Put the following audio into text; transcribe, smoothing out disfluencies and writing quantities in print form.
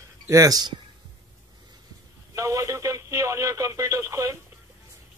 Yes. Now what you can see on your computer screen?